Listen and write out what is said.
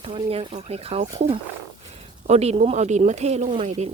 ถอนหญ้าออกให้เขาคุ้ม เอาดินบุ้มเอาดินมาเทลงใหม่เด่น